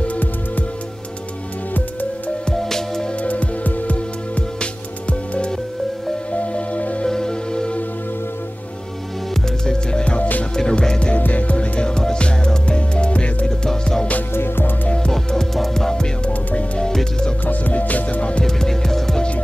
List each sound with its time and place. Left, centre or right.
0.0 s music: left
1.7 s music: left
2.6 s music: centre
3.2 s music: left
6.3 s music: left
7.1 s music: centre
10.5 s music: centre
11.1 s music: left
14.3 s music: left
14.9 s music: centre
17.5 s music: left
18.4 s music: centre